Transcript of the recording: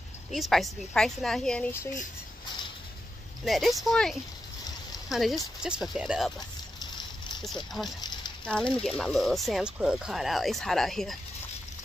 These prices be pricing out here in these streets. And at this point, honey, just prepare the others. Just prepare. Y'all, let me get my little Sam's Club card out. It's hot out here.